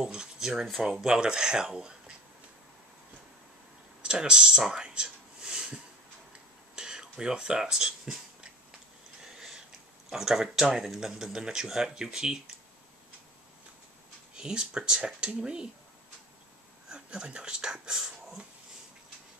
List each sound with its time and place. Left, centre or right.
0.0 s speech: centre
4.0 s a sound: centre
6.7 s a sound: centre
10.0 s speech: centre
14.3 s speech: centre
16.9 s speech: centre